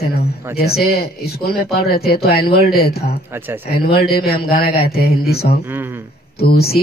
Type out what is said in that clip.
ना। अच्छा। जैसे स्कूल में पढ़ रहे थे तो एनुअल डे था। अच्छा। एनुअल डे में हम गाना गाए थे हिंदी सॉन्ग। तो उसी।